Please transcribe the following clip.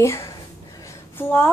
Vlog.